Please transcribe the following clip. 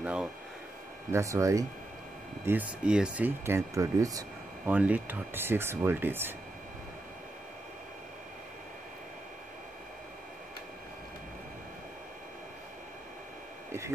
Now that's why this ESC can produce only 36 voltage. If you